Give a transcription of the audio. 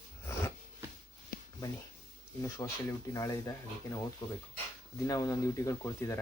ಬನ್ನಿ, ಇನ್ನು social duty ನಾಳೆ ಇದೆ, ಅದಕ್ಕೆ ನಾವು ಓದ್ಕೋಬೇಕು. ದಿನ ಒಂದೊಂದು ಡ್ಯೂಟಿಗಳು ಕೊಡ್ತಿದ್ದಾರೆ.